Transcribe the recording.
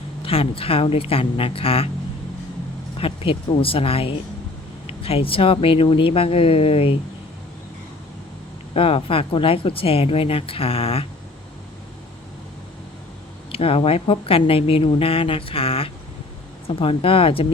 ทานข้าวด้วยกันนะคะ ผัดเผ็ดปูสไลด์ ใครชอบเมนูนี้บ้างเอ่ย ก็ฝากกดไลค์กดแชร์ด้วยนะคะ ก็เอาไว้พบกันในเมนูหน้านะคะ สมพรก็จะมี